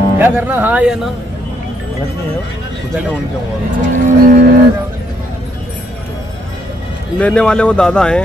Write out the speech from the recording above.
क्या करना, हाँ या ना? लेने वाले वो दादा हैं।